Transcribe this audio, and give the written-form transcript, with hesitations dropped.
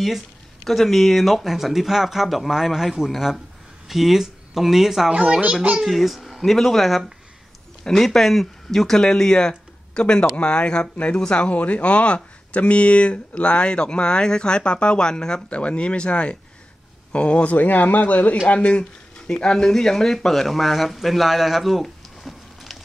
Peace ก็จะมีนกแห่งสันติภาพคาบดอกไม้มาให้คุณนะครับ Peace ตรงนี้ซาวโฮก็จะเป็นรูป Peace นี่เป็นรูปอะไรครับ อันนี้เป็นยูคาเลเลียก็เป็นดอกไม้ครับ ไหนดูซาวโฮที่อ๋อจะมีลายดอกไม้คล้ายๆปาป้าวันนะครับ แต่วันนี้ไม่ใช่ โอ้สวยงามมากเลย แล้วอีกอันนึงที่ยังไม่ได้เปิดออกมาครับ เป็นลายอะไรครับลูก